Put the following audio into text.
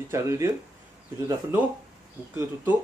Cara dia, bila dah penuh, buka tutup.